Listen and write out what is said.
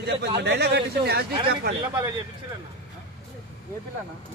Dialogue artist చెప్పాలి. ఏ పిల్లనా?